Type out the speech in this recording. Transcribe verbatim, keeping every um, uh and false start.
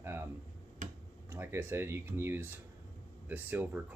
Um, like I said, you can use the silver.